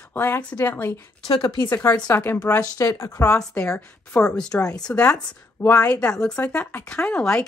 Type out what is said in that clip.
Well, I accidentally took a piece of cardstock and brushed it across there before it was dry. So that's why that looks like that. I kind of like